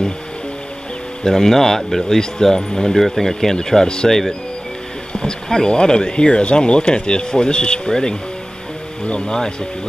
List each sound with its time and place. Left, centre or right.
1.2 s speech: centre
5.2 s speech: centre
9.0 s speech: left